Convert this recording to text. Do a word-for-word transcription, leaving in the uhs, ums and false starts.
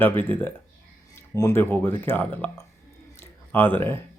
ಬಿದ್ದಿದೆ, ಮುಂದೆ ಹೋಗೋದಕ್ಕೆ ಆಗಲ್ಲ. ಆದರೆ.